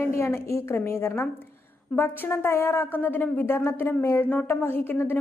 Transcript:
വേണ്ടിയാണ് ഈ ക്രമീകരണം. ഭക്ഷണം തയ്യാറാക്കുന്നതിനും വിതരണത്തിനും മേൽനോട്ടം വഹിക്കുന്നതിനും.